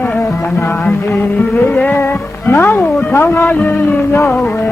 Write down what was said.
တငါလေးတွေရဲ့ နားကိုထောင်းကားရင်ရင်ရောဝဲ။